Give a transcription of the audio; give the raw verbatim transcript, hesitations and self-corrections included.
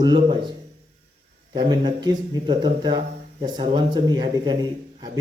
बोललं पाहिजे. त्यामुळे नक्कीच मी प्रथमतः या सर्वांचं मी ह्या ठिकाणी.